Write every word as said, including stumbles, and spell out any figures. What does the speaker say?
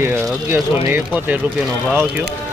અગિયારસો ને એકોતેર રૂપિયાનો ભાવ થયો.